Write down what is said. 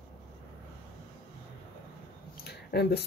And the